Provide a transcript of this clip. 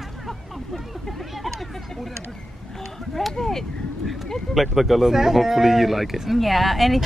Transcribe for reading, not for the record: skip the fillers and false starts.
Rabbit. Like the color, hopefully you like it. Yeah, anything.